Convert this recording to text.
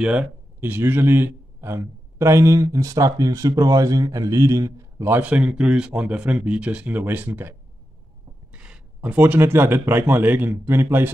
Year is usually training, instructing, supervising and leading lifesaving crews on different beaches in the Western Cape. Unfortunately, I did break my leg in 20 places.